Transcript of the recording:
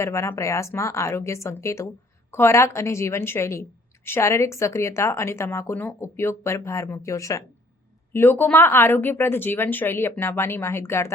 કરવાના પ્રયાસમાં આરોગ્ય સંકેતો, ખોરાક અને જીવનશૈલી, શારીરિક સક્રિયતા અને તમાકુનો ઉપયોગ પર ભાર મૂક્યો છે. લોકોમાં આરોગ્યપ્રદ જીવનશૈલી અપનાવવાની માહિતગારતા.